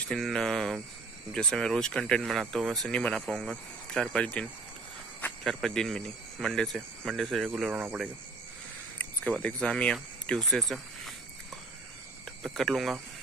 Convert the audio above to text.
दिन जैसे मैं रोज़ कंटेंट बनाता हूँ वैसे नहीं बना पाऊँगा। 4-5 दिन, 4-5 दिन भी नहीं, मंडे से रेगुलर होना पड़ेगा। उसके बाद एग्ज़ाम ही है ट्यूसडे से, तब तक कर लूँगा।